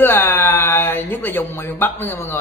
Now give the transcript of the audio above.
Là nhất là dùng miền Bắc nữa nha mọi người.